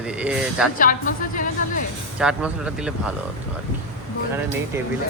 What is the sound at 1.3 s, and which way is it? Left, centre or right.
Music, left.